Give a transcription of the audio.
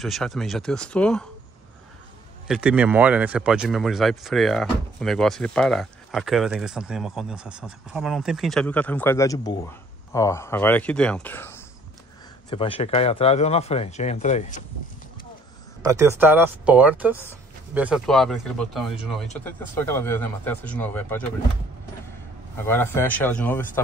Fechar também já testou. Ele tem memória, né? Que você pode memorizar e frear o negócio e ele parar. A câmera tem que ver se não tem uma condensação assim por fora, mas não tem, porque a gente já viu que ela tá com qualidade boa. Ó, agora aqui dentro. Você vai checar aí atrás ou na frente, hein? Entra aí. Pra testar as portas, vê se tu abre aquele botão ali de novo. A gente até testou aquela vez, né? Mas testa de novo, aí pode abrir. Agora fecha ela de novo, se tá